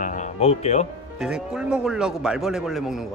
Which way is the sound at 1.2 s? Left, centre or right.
Centre.